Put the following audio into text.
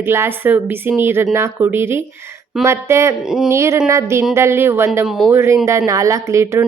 Glass ಬಿಸಿ ನೀರನ್ನು ಕುಡೀರಿ. ಮತ್ತು ನೀರನ್ನು ದಿನದಲ್ಲಿ ಒಂದು 3ರಿಂದ 4 ಲೀಟ್ರು.